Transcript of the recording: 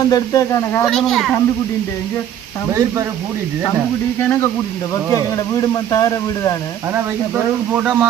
அந்த எடுத்ததுக்கான காரணம் உங்க தம்பி குட்டின்ட்டு எங்க வெயில் பரு கூட்டிட்டு தம்பி குட்டி கிணக்க கூட்டிட்டு ஓகே, எங்களோட வீடு தார வீடு தானே. ஆனா வெயில் பருவு போட்டா.